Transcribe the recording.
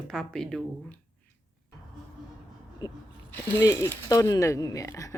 พาไปดู นี่อีกต้นหนึ่งเนี่ย